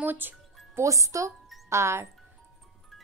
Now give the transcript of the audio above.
পোস্ত আর।